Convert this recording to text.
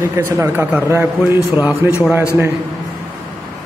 तरीके से लड़का कर रहा है, कोई सुराख नहीं छोड़ा इसने।